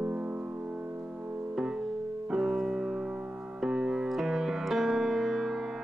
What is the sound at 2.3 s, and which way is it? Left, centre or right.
Music, centre.